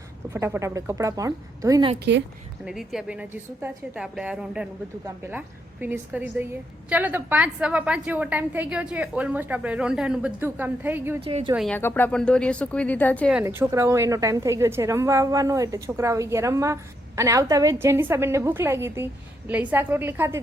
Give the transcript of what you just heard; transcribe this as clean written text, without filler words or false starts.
તો ફટાફટ આપણે કપડાં પણ ધોઈ નાખીએ. અને દિત્યાબેન હજી સૂતા છે, તો આપણે આ રોંઢાનું બધું કામ પહેલાં ફિનિશ કરી દઈએ. ચાલો, તો 5, 5:15 જેવો ટાઈમ થઈ ગયો છે. ઓલમોસ્ટ આપણે રોંઢાનું બધું કામ થઈ ગયું છે. જો અહીંયા કપડાં પણ દોરીએ સૂકવી દીધા છે અને છોકરાઓ એનો ટાઈમ થઈ ગયો છે રમવા આવવાનો, એટલે છોકરાઓ આવી ગયા રમવા. અને આવતા વેજ જેનિસાબેનને ભૂખ લાગી હતી, એટલે એ શાક રોટલી ખાતી.